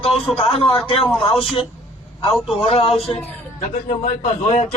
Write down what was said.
કહું છું કે આનો આ ટેમ આવશે, આવતો વર આવશે, જગતને મારી પાસે જોયા.